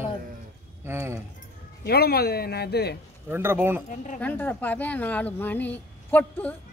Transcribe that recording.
எவ்வளோமா அது? நான் இது 2.5 பவுன். 2.5 பவன் 4 மணி பொட்டு.